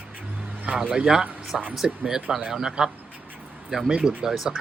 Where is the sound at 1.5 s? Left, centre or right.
Centre.